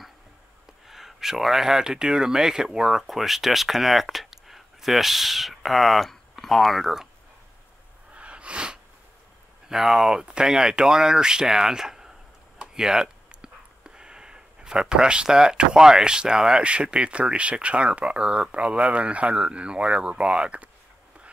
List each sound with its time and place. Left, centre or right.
0.8 s speech: centre
8.1 s sneeze: centre
9.7 s speech: centre